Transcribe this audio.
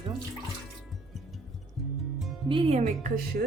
1 yemek kaşığı.